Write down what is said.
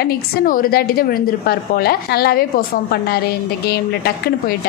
Nixon ஒரு தாட்டி தான் விழுந்திருப்பார் போல. நல்லாவே பெர்ஃபார்ம் பண்ணார் இந்த கேமில், டக்குன்னு போயிட்டார்.